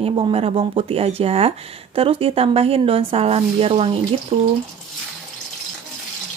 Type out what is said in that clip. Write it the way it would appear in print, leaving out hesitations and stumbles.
Bawang merah, bawang putih aja. Terus ditambahin daun salam biar wangi gitu.